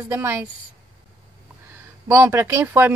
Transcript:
Demais. Bom, para quem for